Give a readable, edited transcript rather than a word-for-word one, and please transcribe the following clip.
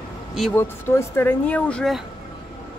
И вот в той стороне уже.